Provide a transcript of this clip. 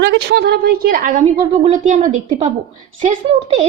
অনুরাগের ছোঁয়া ধারাবাহিকের আগামী পর্বগুলোতে আমরা দেখতে পাবো শেষ মুহূর্তে।